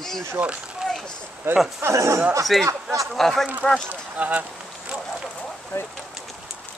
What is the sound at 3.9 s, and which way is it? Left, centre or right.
Speech, right.